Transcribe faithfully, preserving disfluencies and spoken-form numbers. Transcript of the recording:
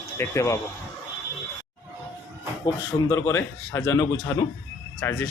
দেখতে পাবো। খুব সুন্দর করে সাজানো গুছানো চার্চের।